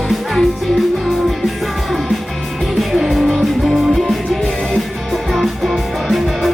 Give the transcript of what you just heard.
알지 모르겠어. 이게 왜 원곡인지.